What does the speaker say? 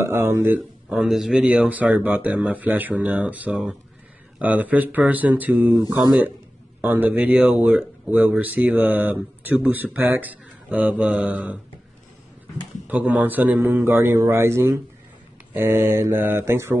On this video. Sorry about that, my flash went out. So the first person to comment on the video will receive two booster packs of Pokemon Sun and Moon Guardian Rising. And thanks for